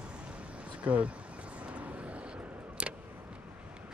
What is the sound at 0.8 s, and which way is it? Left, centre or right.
Speech, right.